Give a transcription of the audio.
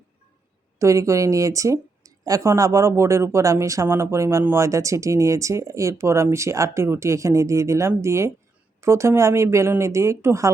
তৈরি করে নিয়েছি। এখন আবারও বোর্ডের উপর আমি সামান্য পরিমাণ ময়দা ছিটিয়ে নিয়েছি। এরপর আমি সেই 8টি রুটি এখানে দিয়ে দিলাম। দিয়ে প্রথমে আমি বেলুনি দিয়ে একটু হালকা।